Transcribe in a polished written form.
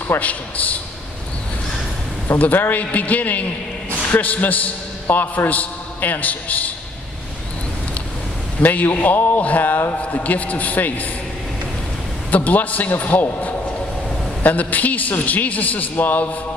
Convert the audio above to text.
Questions. From the very beginning, Christmas offers answers. May you all have the gift of faith, the blessing of hope, and the peace of Jesus' love.